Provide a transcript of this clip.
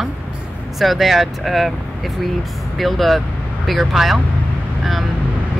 So that if we build a bigger pile,